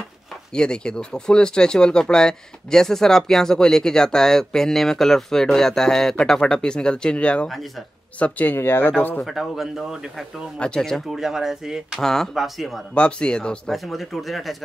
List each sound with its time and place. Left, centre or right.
0.5 s speech: centre
9.2 s speech: centre
12.0 s speech: centre
12.9 s speech: centre
13.7 s speech: centre